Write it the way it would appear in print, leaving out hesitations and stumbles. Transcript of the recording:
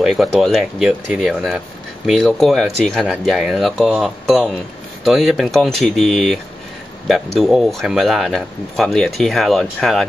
วยกว่าตัวแรกเยอะทีเดียวนะครับ มีโลโก้ LG ขนาดใหญ่นะแล้วก็กล้อง ตัวนี้จะเป็นกล้อง 3D แบบ Dual Camera นะครับ ความละเอียดที่500 5ล้าน